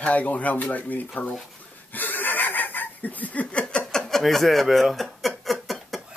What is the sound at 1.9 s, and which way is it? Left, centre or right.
Laughter, left.